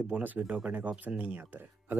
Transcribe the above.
Bonus withdraw करने का option नहीं आता है। अगर।